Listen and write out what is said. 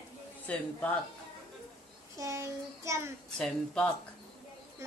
स्वयंपाक. स्वयंपाक.